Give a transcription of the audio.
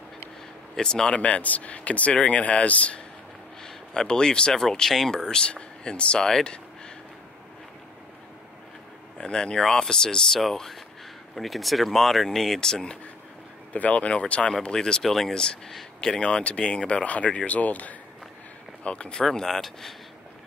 It's not immense, considering it has, I believe, several chambers inside, and then your offices. So when you consider modern needs and development over time, I believe this building is getting on to being about 100 years old. I'll confirm that.